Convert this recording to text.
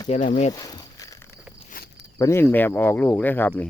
จระเม็ด ปลานิลแบบออกลูกเลยครับนี่